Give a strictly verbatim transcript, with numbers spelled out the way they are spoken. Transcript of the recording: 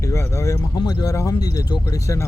વાત. હવે એમાં સમજવાળા સમજી જાય ચોકડી શેના.